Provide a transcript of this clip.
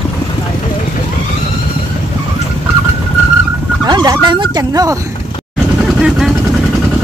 Đó, đã đây mới chẳng đâu.